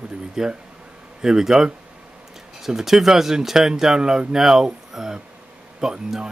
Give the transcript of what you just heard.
What do we get? Here we go. So for 2010, download now button.